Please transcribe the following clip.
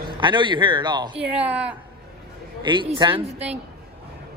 I know you hear it all. Yeah. He 8, 10? seems to think.